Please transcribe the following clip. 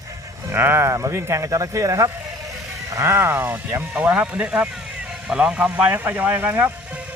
มาวิ่งแข่งกับจระเข้นะครับ อ้าวเตรียมตัวนะครับวันนี้ครับ มาลองคำไวใครจะไวกันครับ